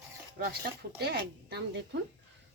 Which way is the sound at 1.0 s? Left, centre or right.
Right.